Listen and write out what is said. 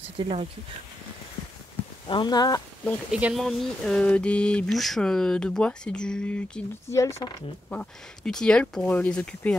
C'était de la récup. On a donc également mis des bûches de bois, c'est du tilleul ça. Voilà. Du tilleul pour les occuper.